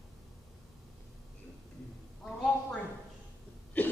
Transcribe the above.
Brought offerings.